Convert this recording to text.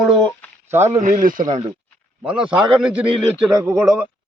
3 సార్లు నీళ్ళు ఇస్తున్నాడు. మొన్న సాగర్ నుంచి నీళ్ళు ఇచ్చినాక కూడా.